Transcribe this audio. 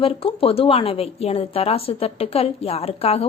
அனைவருக்கும் பொதுவானவை. எனது தராசு தட்டுக்கள் யாருக்காகவும்.